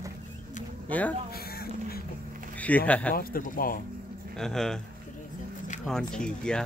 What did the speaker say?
Yeah. Yeah. Lobster bò. Crunchy, yeah.